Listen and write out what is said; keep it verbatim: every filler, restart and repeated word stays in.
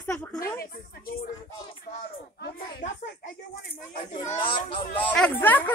Avocado? This is loaded with avocado. And you're not allowed. Exactly.